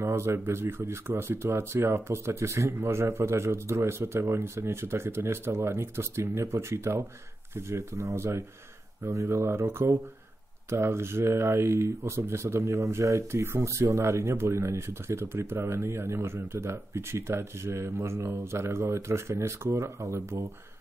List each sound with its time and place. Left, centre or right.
0.0 s speech: right